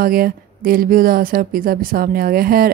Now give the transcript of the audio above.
आ गया, दिल भी उदास है और पिज़्ज़ा भी सामने आ गया। खैर।